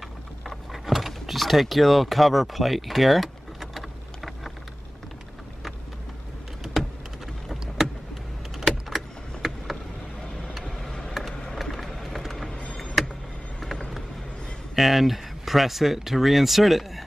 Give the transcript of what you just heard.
Just take your little cover plate here. And press it to reinsert it.